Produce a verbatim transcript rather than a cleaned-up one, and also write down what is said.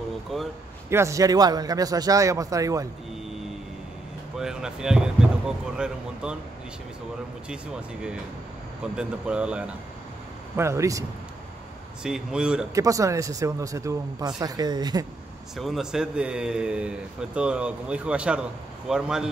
Por walkover. Ibas a llegar igual, con el cambiazo allá íbamos a estar igual. Y después de una final que me tocó correr un montón, Guille me hizo correr muchísimo, así que contento por haberla ganado. Bueno, durísimo. Sí, muy dura. ¿Qué pasó en ese segundo set? Tuvo un pasaje de... Segundo set de... fue todo, como dijo Gallardo, jugar mal.